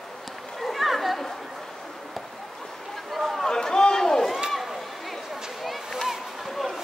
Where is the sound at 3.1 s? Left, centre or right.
Centre.